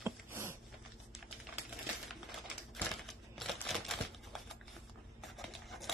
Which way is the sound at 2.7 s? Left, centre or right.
Centre.